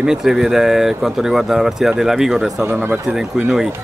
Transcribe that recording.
Mentre per quanto riguarda la partita della Vigor è stata una partita in cui noi